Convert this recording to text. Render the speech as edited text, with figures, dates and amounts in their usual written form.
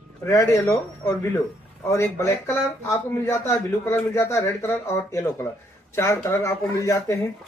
Red, yellow और blue, और एक ब्लैक कलर आपको मिल जाता है, ब्लू कलर मिल जाता है, रेड कलर और येलो कलर, चार कलर आपको मिल जाते हैं।